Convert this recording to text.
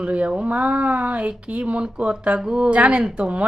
লইয়া। ও মা, এই কি মন কথা গো, জানেন তো।